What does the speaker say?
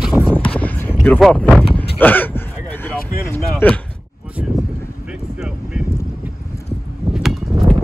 Get up off me. I gotta get off in him now. What's this? Next step, minute.